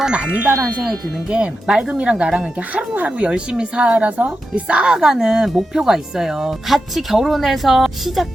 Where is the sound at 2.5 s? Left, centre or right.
Right.